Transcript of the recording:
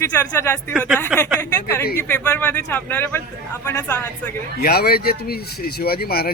चर्चा जास्ती होत आहे, कारण की पेपरमध्ये छापणारे पण आपणच आहात सगळे. यावेळेस जे तुम्ही शिवाजी महाराज.